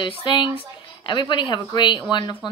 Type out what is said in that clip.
Those things. Everybody have a great, wonderful